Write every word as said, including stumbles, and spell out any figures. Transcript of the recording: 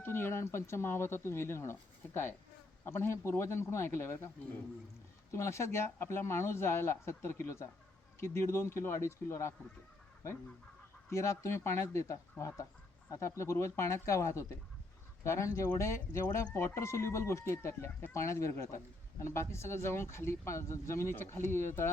तून येणं आणि पंचमहाभूतातून विलीन होणं हे काय? आपण हे पूर्वजांकडून ऐकलंय बरं का. तुम्ही लक्षात घ्या, आपला माणूस जायला सत्तर किलोचा की दीड दोन किलो, अडीच किलो राख उरते, राईट? ती राख तुम्ही पाण्यात देता, वाहता. आता आपले पूर्वज पाण्यात का वाहत होते? कारण जेवढे जेवढ्या वॉटर सोल्युबल गोष्टी आहेत त्यातल्या, त्या पाण्यात विरघळतात आणि बाकी सगळं जाऊन खाली पा- ज- जमिनीच्या खाली तळा.